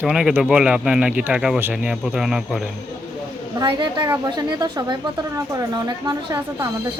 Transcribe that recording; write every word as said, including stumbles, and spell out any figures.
তো অনেকে তো বলে আপনার নাকি টাকা পয়সা নিয়ে প্রতারণা করেন। ভাইরা, টাকা পয়সা নিয়ে তো সবাই প্রতারণা করে না, অনেক মানুষ আছে তো আমাদের।